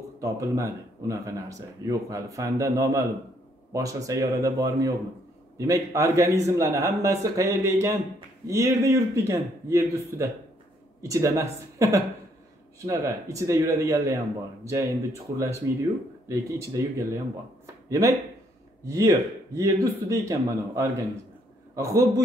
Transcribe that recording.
Topilmadi unaqa narsa. Yo'q, hali fanda noma'lum. Boshqa sayyorada bormi, yo'qmi? Demak, organizmlarni hammasi qayerda ekan? Yerda yuribdi ekan, yerni ustida. Ichida emas. Shunaqa ichida yuradiganlar ham bor. Ja endi chuqurlashmaydi-yu, lekin ichida yurganlar ham bor. Demak, yerni ustida ekan mana organizm. Xo'p, bu.